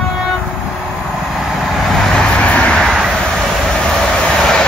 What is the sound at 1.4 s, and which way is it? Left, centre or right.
Vehicle, centre.